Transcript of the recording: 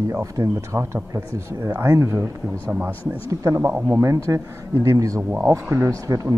Die auf den Betrachter plötzlich einwirkt gewissermaßen. Es gibt dann aber auch Momente, in denen diese Ruhe aufgelöst wird und